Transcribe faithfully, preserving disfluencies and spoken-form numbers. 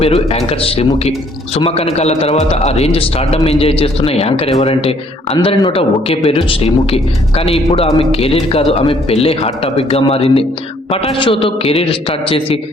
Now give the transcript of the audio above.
పేరు యాంకర్ శ్రీముఖి. సుమ కనకాల తర్వాత ఆ range stardom enjoy చేస్తున్న యాంకర్ ఎవరంటే అందరి నోట ఒకే పేరు, శ్రీముఖి. కానీ ఇప్పుడు ఆమె కెరీర్ కాదు, ఆమె పెళ్ళే హాట్ టాపిక్గా మారింది. పటాస్ షోతో కెరీర్ స్టార్ట్ చేసి.